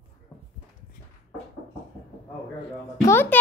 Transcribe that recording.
Oh, here we go. Kote.